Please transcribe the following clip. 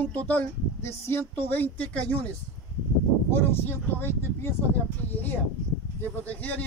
Un total de 120 cañones. Fueron 120 piezas de artillería que protegían.